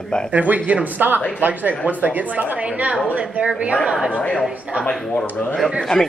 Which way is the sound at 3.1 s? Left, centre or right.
Right.